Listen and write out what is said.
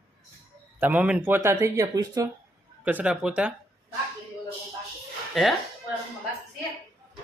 તાર મમ્મીને પોતા થઈ ગયા? પૂછતો કચરા પોતા. હે?